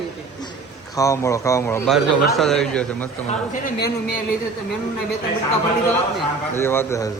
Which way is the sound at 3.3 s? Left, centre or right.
Left.